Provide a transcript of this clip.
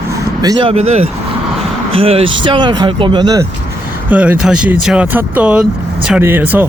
왜냐하면은 시장을 갈 거면은 다시 제가 탔던 자리에서.